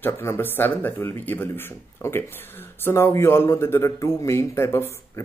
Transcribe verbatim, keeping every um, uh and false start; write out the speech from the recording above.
Chapter number seven, that will be evolution. Okay, so now we all know that there are two main type of.